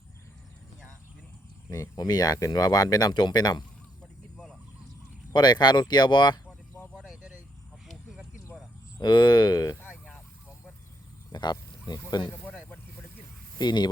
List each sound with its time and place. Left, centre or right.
1.7 s speech: left
5.3 s speech: left
6.9 s a sound: centre
7.2 s vehicle: centre
7.9 s a sound: centre
9.0 s speech: left
11.3 s speech: left
12.5 s a sound: left
13.6 s speech: left